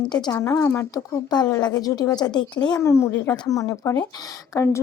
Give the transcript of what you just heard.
জানাও। আমার তো খুব ভালো লাগে ঝুটি ভাজা দেখলেই আমার মুড়ির কথা মনে পড়ে, কারণ।